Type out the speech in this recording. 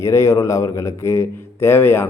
இறையருள் அவர்களுக்கு தேவையான.